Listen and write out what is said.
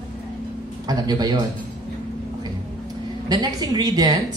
Alam niyo ba yon? Okay. The next ingredient.